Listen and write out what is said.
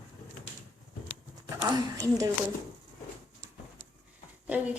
아휴, 힘들군. 여기.